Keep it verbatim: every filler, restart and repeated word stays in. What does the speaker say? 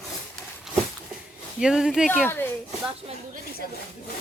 ইয়ে তো দিতে কেউ। দশ মাইল দূরে দিছে।